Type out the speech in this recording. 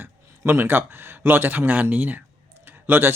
มันเหมือนกับเราจะทำงานนี้เนี่ย เราจะ